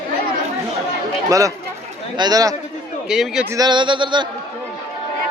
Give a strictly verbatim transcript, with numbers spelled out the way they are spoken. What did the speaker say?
বলো। এই দাঁড়া, কে কি হচ্ছে? দাঁড়া দাঁড়া দাঁড়া দাঁড়া।